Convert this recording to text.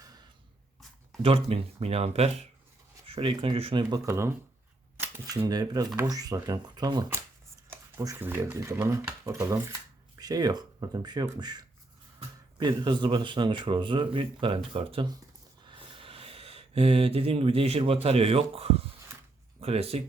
4000 mAh. Şöyle ilk önce şuna bir bakalım. İçinde biraz boş zaten kutu ama boş gibi geldi bana. Bakalım. Bir şey yok. Zaten bir şey yokmuş. Bir hızlı başlangıç kılavuzu, bir garanti kartı. Dediğim gibi değişir batarya yok. Klasik.